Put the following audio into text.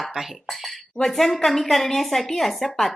आहे. वजन कमी करण्यासाठी असं.